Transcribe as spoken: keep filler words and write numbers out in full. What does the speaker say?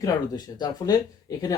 করার উদ্দেশ্যে, যার ফলে এখানে।